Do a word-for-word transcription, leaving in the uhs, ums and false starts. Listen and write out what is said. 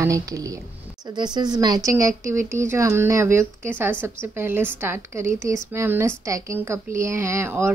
के लिए। So this is matching activity जो हमने अभियुक्त के साथ सबसे पहले स्टार्ट करी थी। इसमें हमने स्टैकिंग कप लिए हैं और।